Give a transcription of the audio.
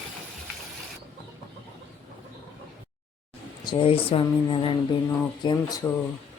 જય સ્વામિનારાયણ બહેનો, કેમ છો?